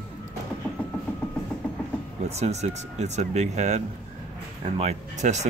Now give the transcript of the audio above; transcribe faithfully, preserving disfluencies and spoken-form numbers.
But since it's, it's a big head and my testing